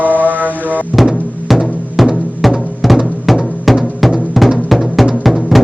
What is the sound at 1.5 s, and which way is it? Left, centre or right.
Music, centre.